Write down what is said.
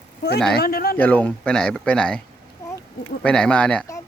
ไปไหน เดี๋ยวร้อน จะลงไปไหนไปไหน ไปไหนมาเนี่ย